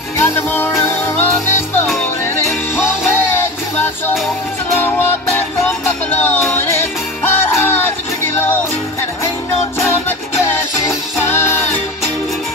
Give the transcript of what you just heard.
Got no more room on this boat, and it's one way to my soul. It's a long walk back from Buffalo, and it's hot, hot, it's a tricky load, and there ain't no time like the passing time.